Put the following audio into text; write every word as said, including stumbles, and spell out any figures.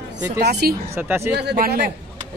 सतासी सतासी बानवे।